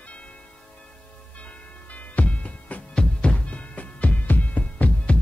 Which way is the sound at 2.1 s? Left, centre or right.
Left.